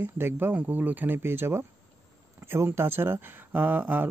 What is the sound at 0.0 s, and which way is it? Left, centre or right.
A man's voice, right.